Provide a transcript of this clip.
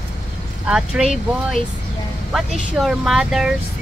Three boys. Yeah. What is your mother's